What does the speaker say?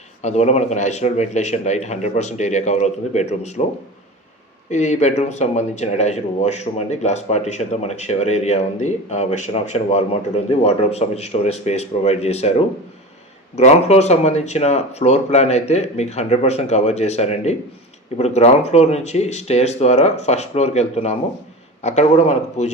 అందువల్ల మనకు natural ventilation, light 100% area cover అవుతుంది బెడ్రూమ్స్లో. ఇది బెడ్రూమ్కి సంబంధించిన అటాచ్డ్ వాష్రూమ్ అండి. గ్లాస్ పార్టీషన్తో మనకి షవర్ ఏరియా ఉంది. Western option wall mounted ఉంది. వార్డ్రోబ్ సంబంధించిన storage space provide చేశారు. గ్రౌండ్ ఫ్లోర్ సంబంధించిన ఫ్లోర్ ప్లాన్ అయితే మీకు 100% కవర్ చేశానండి. ఇప్పుడు గ్రౌండ్ ఫ్లోర్ నుంచి స్టేర్స్ ద్వారా ఫస్ట్ ఫ్లోర్కి వెళ్తున్నాము. అక్కడ కూడా మనకు పూజ.